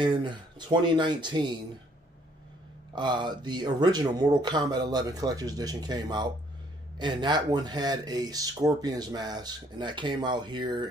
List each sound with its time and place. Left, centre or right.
0.0 s speech: right
2.9 s speech: centre